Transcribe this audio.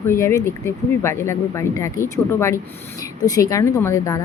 হয়ে যাবে, দেখতে খুবই বাজে লাগবে বাড়িটা, একেই ছোটো বাড়ি। তো সেই কারণে তোমাদের দাদা।